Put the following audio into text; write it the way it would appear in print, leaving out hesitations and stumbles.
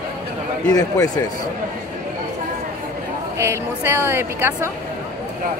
Y después es el Museo de Picasso.